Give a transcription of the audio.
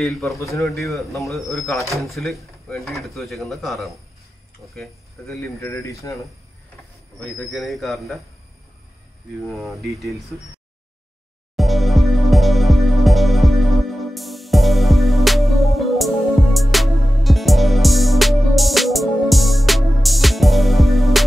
Sale പർപ്പസിന് വേണ്ടി നമ്മൾ ഒരു കളക്ഷൻസിൽ വേണ്ടി എടുത്തു വെച്ചേക്കുന്ന കാറാണ്. ഓക്കെ, ഇതൊക്കെ ലിമിറ്റഡ് എഡീഷനാണ്. അപ്പോൾ ഇതൊക്കെയാണ് ഈ കാറിന്റെ ഡീറ്റെയിൽസ്.